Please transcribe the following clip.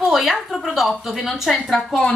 Poi altro prodotto che non c'entra con